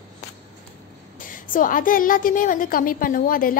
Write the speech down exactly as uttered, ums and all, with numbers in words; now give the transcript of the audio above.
So அது எல்லாத்தையுமே வந்து கம்மி பண்ணவும் அது.